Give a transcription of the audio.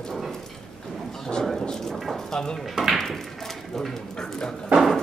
あ、飲む。